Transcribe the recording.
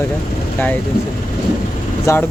बघा काय टेन्शन जाड.